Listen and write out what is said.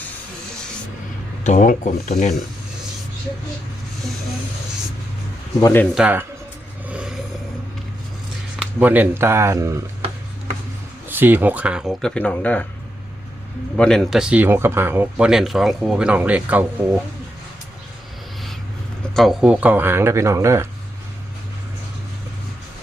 ตัววงกลมตัวเน้น บ่เน้นตา บ่เน้นตา4656เด้อพี่น้องเด้อ บ่เน้นแต่46กับ56บ่เน้นสองคู่พี่น้องเลขเก้าคู่ เก้าคู่เก้าหางเด้อพี่น้องเด้อ